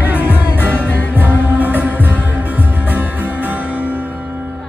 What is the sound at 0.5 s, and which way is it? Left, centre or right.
Music, left.